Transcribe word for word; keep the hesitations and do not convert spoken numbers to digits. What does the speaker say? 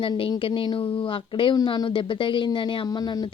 అండి. ఇంకా నేను అక్కడే ఉన్నాను, దెబ్బ తగిలిందని అమ్మ నన్ను.